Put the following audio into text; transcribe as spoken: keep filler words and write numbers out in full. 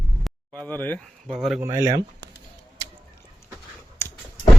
বাজারে বাজারে কোন আইলাম।